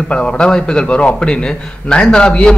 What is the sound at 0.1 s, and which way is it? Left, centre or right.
A man's voice, centre.